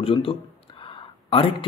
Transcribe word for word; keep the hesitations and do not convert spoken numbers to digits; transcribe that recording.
পর্যন্ত। আরেকটি।